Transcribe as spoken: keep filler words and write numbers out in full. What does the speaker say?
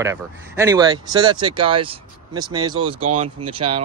Whatever. Anyway, so that's it, guys. Miss Maisel is gone from the channel.